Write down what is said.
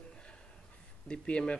The PMF.